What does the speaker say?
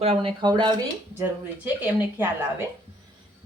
છોકરાઓને ખવડાવવી જરૂરી છે કે એમને ખ્યાલ આવે.